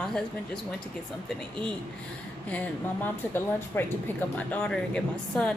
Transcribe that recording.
My husband just went to get something to eat, and my mom took a lunch break to pick up my daughter and get my son.